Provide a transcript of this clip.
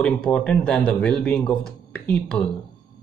Important than the well-being of the people.